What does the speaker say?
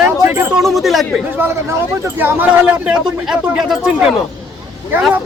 সেক্ষেত্রে অনুমতি লাগবে। তাহলে আপনি এত এত গেঁজাচ্ছেন কেন?